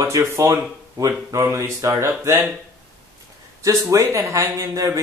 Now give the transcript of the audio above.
What your phone would normally start up, then just wait and hang in there.